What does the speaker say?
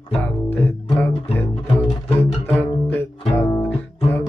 Tate, tate, tate, tate, tate.